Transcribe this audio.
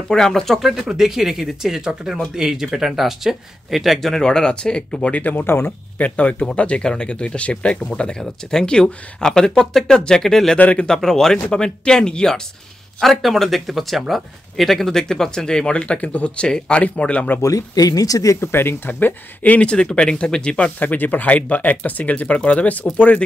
তারপরে আমরা চকলেট একটু দেখিয়ে রেখে দিচ্ছি। এই যে চকলেটের মধ্যে এই যে প্যাটার্নটা আসছে, এটা একজনের অর্ডার আছে, একটু বডিটা মোটা ওনার, পেটটাও একটু মোটা, যে কারণে কিন্তু এটা শেপটা একটু মোটা দেখা যাচ্ছে। Thank you. আপনাদের প্রত্যেকটা জ্যাকেটের লেদারের কিন্তু আপনারা ওয়ারেন্টি পাবেন 10 ইয়ার্স। আরেকটা মডেল দেখতে পাচ্ছি আমরা, এটা কিন্তু দেখতে পাচ্ছেন যে এই মডেলটা কিন্তু হচ্ছে আরিফ মডেল আমরা বলি। এই নিচে দিয়ে একটু প্যাডিং থাকবে, এই নিচে দিয়ে একটু প্যাডিং থাকবে, জিপার থাকবে, জিপার হাইট বা একটা সিঙ্গেল জিপার করা যাবে। উপরের দিকে।